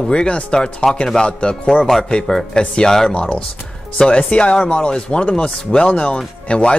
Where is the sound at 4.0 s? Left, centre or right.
Left.